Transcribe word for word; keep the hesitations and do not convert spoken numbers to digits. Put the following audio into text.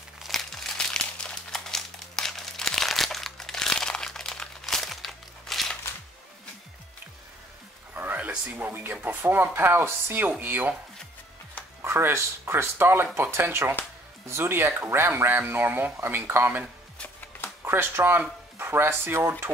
Alright, let's see what we get. Performapal Seal Eel, Chris, Crystalic Potential, Zoodiac Ram Ram normal, I mean common, Crystron Precior.